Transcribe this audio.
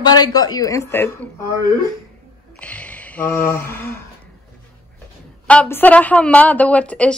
But I got you instead. بصراحة ما دورت إيش.